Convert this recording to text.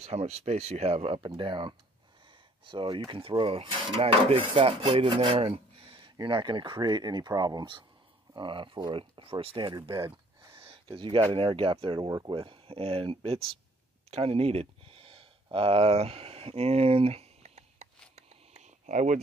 How much space you have up and down. So you can throw a nice big fat plate in there and you're not going to create any problems for a standard bed, because you got an air gap there to work with, and it's kind of needed. And I would